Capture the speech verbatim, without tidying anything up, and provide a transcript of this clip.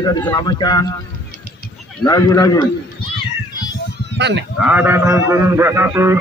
Bisa diselamatkan. Lagi-lagi ada nomor dua satu.